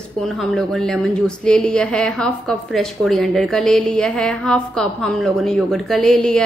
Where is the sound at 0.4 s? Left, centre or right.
Centre.